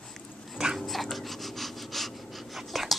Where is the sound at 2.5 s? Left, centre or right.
Centre.